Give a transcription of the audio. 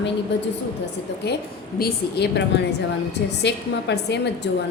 સામેની બાજુ શું થશે? તો કે બીસી. એ પ્રમાણે જવાનું છે. સેકમાં પણ સેમ જ જોવાનું.